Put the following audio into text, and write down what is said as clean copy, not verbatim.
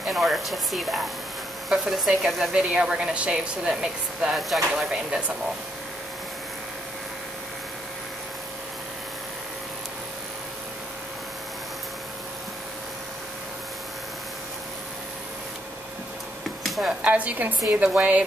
in order to see that. But for the sake of the video, we're going to shave so that it makes the jugular vein visible. So as you can see, the way